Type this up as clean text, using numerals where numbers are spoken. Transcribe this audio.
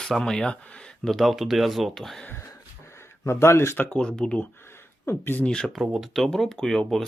Саме я додав туди азоту. Надалі ж також буду, ну, пізніше проводити обробку, я обов'язково.